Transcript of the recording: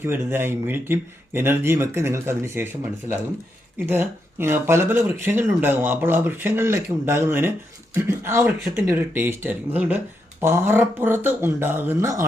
വരുന്ന ആ ഇമ്മ്യൂണിറ്റിയും എനർജിയും ഒക്കെ നിങ്ങൾക്കതിന് ശേഷം മനസ്സിലാകും. ഇത് പല പല വൃക്ഷങ്ങളിലുണ്ടാകും. അപ്പോൾ ആ വൃക്ഷങ്ങളിലൊക്കെ ഉണ്ടാകുന്നതിന് ആ വൃക്ഷത്തിന്റെ ഒരു ടേസ്റ്റ് ആയിരിക്കും. അതുകൊണ്ട് പാറപ്പുറത്ത് ഉണ്ടാകുന്ന.